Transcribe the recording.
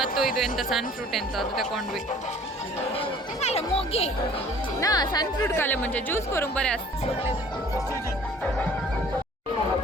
ಮತ್ತು ಇದು ಎಂತ ಸನ್ ಫ್ರೂಟ್ ಎಂತ ಅದು ತಕೊಂಡ್ವಿ. ನಾ ಸನ್ ಫ್ರೂಟ್ ಕಾಲೆ ಮುಂಚೆ ಜ್ಯೂಸ್ ಕೊರುಂ ಬರೇ.